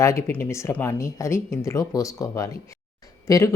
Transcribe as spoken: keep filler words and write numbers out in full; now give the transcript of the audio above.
రాగిపిండి మిశ్రమాన్ని అది ఇందులో పోసుకోవాలి. పెరుగు.